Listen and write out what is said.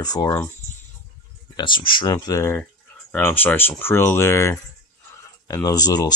For them. Got some shrimp there, or I'm sorry, some krill there, and those little